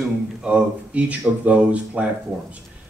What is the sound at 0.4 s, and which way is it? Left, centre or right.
A man's voice, centre.